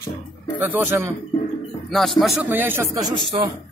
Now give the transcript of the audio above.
Продолжим наш маршрут, но я еще скажу, что